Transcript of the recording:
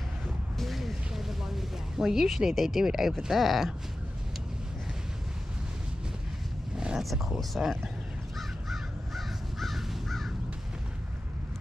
Well, usually they do it over there. Yeah, that's a cool set.